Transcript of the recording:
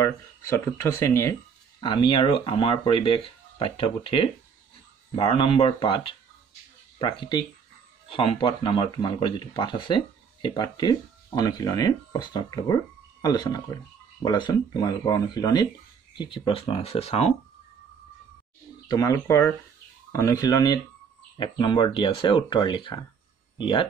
চতুৰ্থ শ্ৰেণীৰ আমি আৰু আমাৰ পৰিৱেশ পাঠ্যপুথিৰ 12 নম্বৰ পাঠ প্ৰাকৃতিক সম্পদ নামৰ তোমালোকৰ যিটো পাঠ আছে, সেই পাঠটিৰ অনুশীলনীৰ প্ৰশ্ন উত্তৰবোৰ আলোচনা কৰিম। ব'লাচোন, তোমালোকৰ অনুশীলনীত কি কি প্ৰশ্ন আছে চাওঁ। তোমালোকৰ অনুশীলনীত 1 নম্বৰ দি আছে উত্তৰ লিখা। ইয়াত।